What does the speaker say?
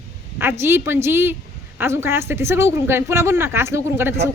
आजी पणजी अजून काय असतं ते सगळं उकरून काढेन. पुन्हा बनू नका असलं उकरून काढेन तसं.